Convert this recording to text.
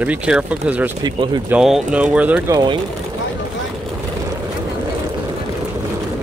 Be careful because there's people who don't know where they're going.